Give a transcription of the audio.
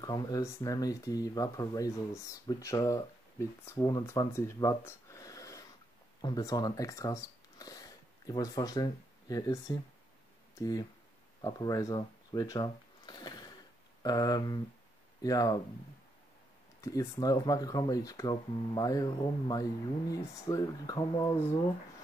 Gekommen ist, nämlich die Vaporizer Switcher mit 220 Watt und besonderen Extras. Ich wollte es vorstellen, hier ist sie, die Vaporizer Switcher. Ja, die ist neu auf den Markt gekommen, ich glaube Mai rum, Mai, Juni ist sie gekommen oder so.